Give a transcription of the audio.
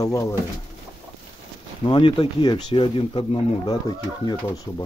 Годовалые. Но они такие, все один к одному, да, таких нет особо.